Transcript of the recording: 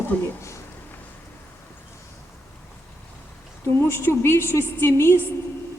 Тому що в більшості міст.